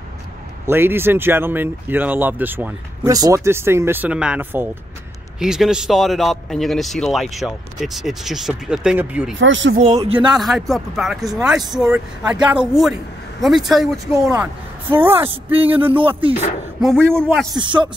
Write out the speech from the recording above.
Ladies and gentlemen, you're gonna love this one. We bought this thing missing a manifold. He's gonna start it up and you're gonna see the light show. It's just a thing of beauty. First of all, you're not hyped up about it because when I saw it, I got a Woody. Let me tell you what's going on. For us, being in the Northeast, when we would watch the